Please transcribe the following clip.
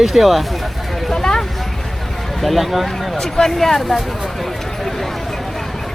ठेवा. चला. चला. चिकन घ्या अर्धा किलो.